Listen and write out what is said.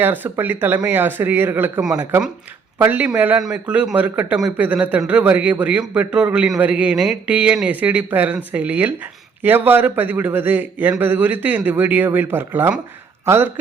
அரசு பள்ளி தலைமை ஆசிரியர்களுக்கும் வணக்கம். பள்ளி மேலாண்மை குழு மறுகட்டமைப்பு தினத்தன்று வருகை புரியும் பெற்றோர்களின் வருகையினை TNSED parents செயலியில் எவ்வாறு பதிவிடுவது என்பது குறித்து இந்த வீடியோவில் பார்க்கலாம். அதற்கு